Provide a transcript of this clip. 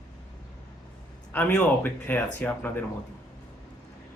আমিও অপেক্ষায় আছি আপনাদের মতো।